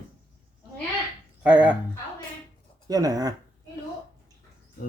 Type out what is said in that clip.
ตรงเนี้ย ใครอะ เขาไง เที่ยวไหนอะ ไม่รู้